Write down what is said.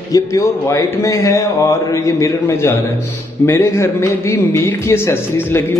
ये pure white में है और ये मिरर में जा रहा है। मेरे घर में भी मीर की एसेसरीज लगी।